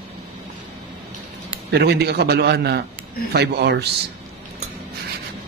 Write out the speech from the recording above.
Pero kung hindi ka kabaluan na 5 hours.